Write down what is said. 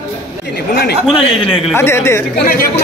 ಅದೇ ಅದೇ.